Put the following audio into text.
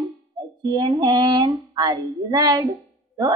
H-E-N, hen, R-E-D, red. So